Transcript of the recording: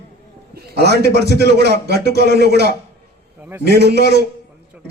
అలాంటి పరిస్థితుల్లో కూడా గట్టు కాలంలో కూడా నేనున్నాను.